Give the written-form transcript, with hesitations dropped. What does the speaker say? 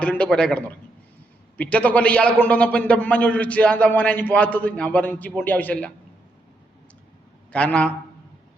നാട്ടിലുണ്ട്, പുരേ കിടന്നുറങ്ങി. പിറ്റത്തെ കൊല്ലം ഇയാളെ കൊണ്ടുവന്നപ്പോൾ എന്റെ അമ്മ ചോദിച്ചു, എന്താ മോനെ ഇനി പോകാത്തത്? ഞാൻ പറഞ്ഞു, എനിക്ക് പോകേണ്ട ആവശ്യമില്ല. കാരണം